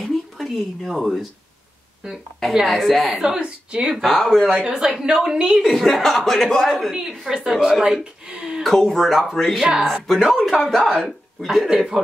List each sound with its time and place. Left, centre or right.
0.0 s a sound: centre
2.5 s speech: centre
3.3 s a woman's voice: right
4.0 s speech: centre
4.6 s a woman's voice: centre
5.6 s speech: centre
6.7 s a woman's voice: centre
7.8 s a woman's voice: centre
8.6 s speech: centre
11.4 s a woman's voice: centre